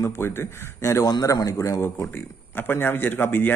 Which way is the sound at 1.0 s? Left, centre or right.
Left.